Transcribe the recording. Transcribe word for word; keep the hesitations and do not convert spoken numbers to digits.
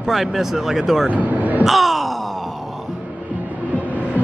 Probably miss it like a dork. Oh!